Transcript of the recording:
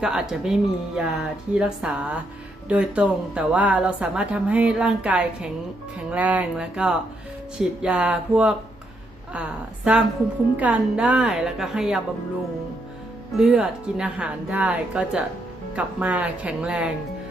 ก็อาจจะไม่มียาที่รักษาโดยตรง แต่ว่าเราสามารถทำให้ร่างกายแข็งแรง แล้วก็ฉีดยาพวก สร้างภูมิคุ้มกันได้ แล้วก็ให้ยาบำรุง เลือดกินอาหารได้ก็จะกลับมาแข็งแรง